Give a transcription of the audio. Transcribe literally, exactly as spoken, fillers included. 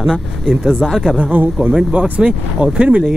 इंतज़ार कर रहा हूँ कमेंट बॉक्स में, और फिर मिलेंगे।